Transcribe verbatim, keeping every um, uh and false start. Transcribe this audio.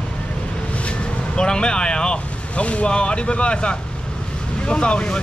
无人欲爱啊吼，拢有啊吼，啊你欲阁爱啥？我走油的。